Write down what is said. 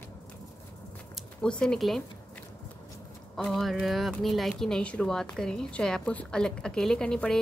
उससे निकलें और अपनी लाइफ की नई शुरुआत करें, चाहे आपको अलग अकेले करनी पड़े।